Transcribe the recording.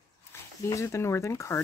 These are the Northern Card.